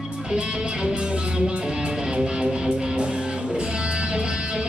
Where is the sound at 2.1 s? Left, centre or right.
Right.